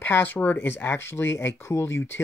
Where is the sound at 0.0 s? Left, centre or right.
Left.